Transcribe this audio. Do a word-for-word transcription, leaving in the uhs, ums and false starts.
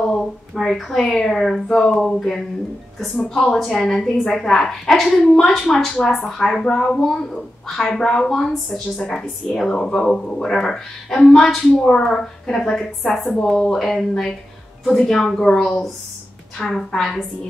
Marie Claire, Vogue, and Cosmopolitan, and things like that. Actually, much, much less a highbrow one, highbrow ones, such as like Officiel or Vogue or whatever, and much more kind of like accessible and like for the young girls time of magazine.